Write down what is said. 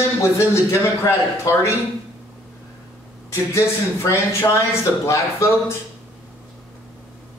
Within the Democratic Party to disenfranchise the black vote.